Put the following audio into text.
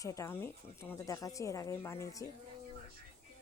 সেটা আমি তোমাদের দেখাচ্ছি। এর আগে আমি বানিয়েছি।